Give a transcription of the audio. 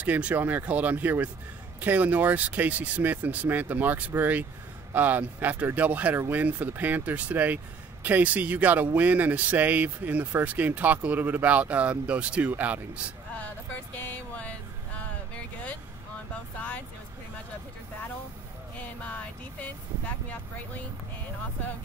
Game Show. I'm Eric Holt. I'm here with Kayla Norris, Casey Smith, and Samantha Marksbury after a doubleheader win for the Panthers today. Casey, you got a win and a save in the first game. Talk a little bit about those two outings. The first game was very good on both sides. It was pretty much a pitcher's battle, and my defense backed me up greatly, and also